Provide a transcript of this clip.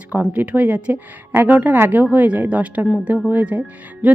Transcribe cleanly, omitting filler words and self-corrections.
Complete হয়ে যাচ্ছে। 11টার আগেও হয়ে যায়, 10টার মধ্যেও হয়ে যায়।